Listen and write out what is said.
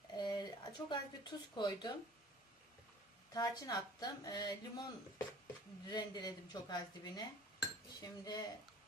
Çok az bir tuz koydum. Tarçın attım. Limon rendeledim çok az dibine. Şimdi.